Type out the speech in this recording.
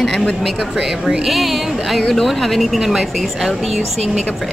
I'm with Makeup Forever and I don't have anything on my face. I'll be using Makeup Forever.